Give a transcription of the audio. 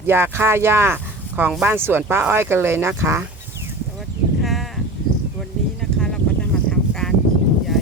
ยาฆ่าหญ้าของบ้านสวนป้าอ้อยกันเลยนะคะ สวัสดีค่ะ วันนี้นะคะเราก็จะมาทำการฉีดยา